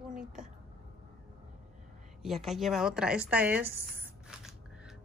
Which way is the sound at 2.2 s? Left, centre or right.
Centre.